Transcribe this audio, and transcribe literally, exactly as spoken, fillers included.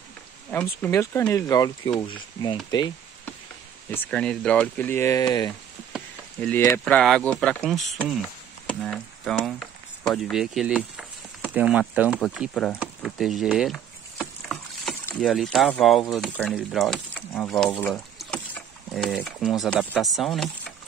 É um dos primeiros carneiros hidráulicos que eu montei. Esse carneiro hidráulico ele é, ele é para água para consumo, né? Então você pode ver que ele tem uma tampa aqui para proteger ele. E ali tá a válvula do carneiro hidráulico, uma válvula é, com as adaptação, né?